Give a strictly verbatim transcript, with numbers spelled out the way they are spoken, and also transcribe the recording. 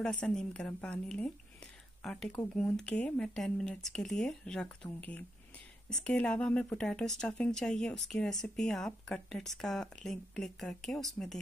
थोड़ा सा नीम गर्म पानी लें। आटे को गूंद के मैं टेन मिनट्स के लिए रख दूंगी। इसके अलावा हमें पोटैटो स्टफिंग चाहिए, उसकी रेसिपी आप कटलेट्स का लिंक क्लिक करके उसमें देख।